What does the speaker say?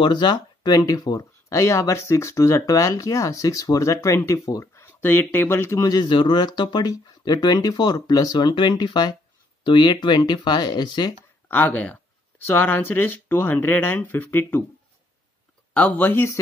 4 ज़ा 24। अब यहाँ पर 6 2 ज़ा 12 किया, 6 4 ज़ा 24, तो ये टेबल की मुझे ज़रूरत तो पड़ी, तो 24 प्लस 1 25, तो ये 25 ऐसे आ गया। So our answer is 252। अब वही।